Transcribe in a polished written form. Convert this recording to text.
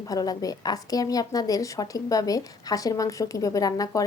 ভালো লাগবে। আজকে আমি আপনাদের সঠিকভাবে হাঁসের মাংস কিভাবে রান্না করে।